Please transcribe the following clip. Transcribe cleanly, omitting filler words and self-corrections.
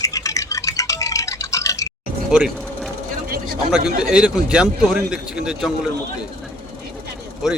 হরিণ, আমরা কিন্তু এইরকম জ্যান্ত হরিণ দেখছি কিন্তু এই জঙ্গলের মধ্যে। হরিণ।